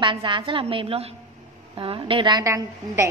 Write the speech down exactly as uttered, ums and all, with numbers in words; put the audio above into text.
Bán giá rất là mềm luôn. Đó, đây đang đang đẻ.